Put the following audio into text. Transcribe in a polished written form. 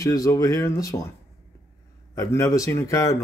Is over here in this one. I've never seen a cardinal.